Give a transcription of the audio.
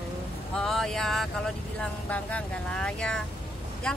Oh ya, kalau dibilang bangga enggak lah ya. Ya.